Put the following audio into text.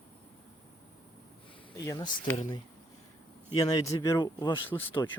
Я настирний. Я навіть заберу ваш листочок.